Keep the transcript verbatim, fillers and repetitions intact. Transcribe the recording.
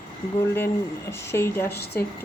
Golden shade আসছে একটু।